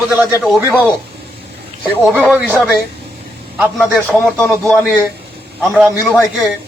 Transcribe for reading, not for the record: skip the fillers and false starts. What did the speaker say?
উপজেলা যে একটা অভিভাবক, সে অভিভাবক হিসাবে আপনাদের সমর্থন ও দোয়া নিয়ে আমরা মিলু ভাইকে।